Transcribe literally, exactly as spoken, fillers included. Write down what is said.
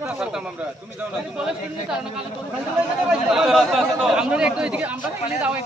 আমরা একটু এদিকে আমরা।